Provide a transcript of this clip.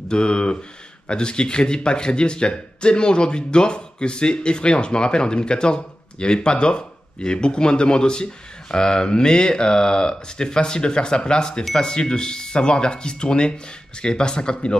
De ce qui est crédible, pas crédible, parce qu'il y a tellement aujourd'hui d'offres que c'est effrayant. Je me rappelle en 2014, il n'y avait pas d'offres, il y avait beaucoup moins de demandes aussi, mais c'était facile de faire sa place, c'était facile de savoir vers qui se tourner, parce qu'il n'y avait pas 50 000 offres.